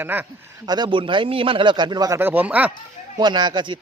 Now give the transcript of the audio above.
นะ เอาแต่บุญไผมีมันก็แล้วกัน เป็นว่ากันไปครับผม อ้าว งวดหน้าก็สิ